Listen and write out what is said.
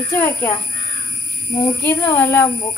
വെക്കാ മൂക്കിന്ന് വല്ല.